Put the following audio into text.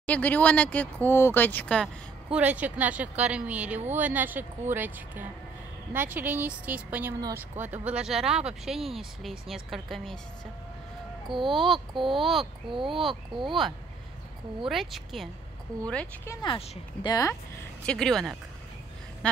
Тигренок и кукочка. Курочек наших кормили. Ой, наши курочки. Начали нестись понемножку. А то была жара, вообще не неслись несколько месяцев. Ко, ко, ко, ко. Курочки, курочки наши, да, тигренок?